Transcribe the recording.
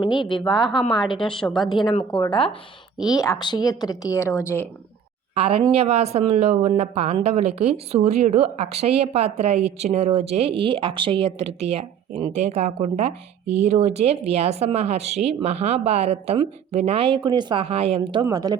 వివాహమాడిన శుభదినం కూడా ఈ అక్షయ తృతీయ రోజే. అరణ్యవాసంలో ఉన్న పాండవులకి సూర్యుడు అక్షయ పాత్ర ఇచ్చిన రోజే ఈ అక్షయ తృతీయ. ఇంతేకాకుండా ఈరోజే వ్యాస మహర్షి మహాభారతం వినాయకుని సహాయంతో మొదలు.